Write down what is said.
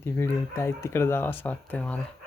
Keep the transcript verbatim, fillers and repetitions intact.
ती व्हिडिओ त्या तिकडे जावं असं वाटतंय मला.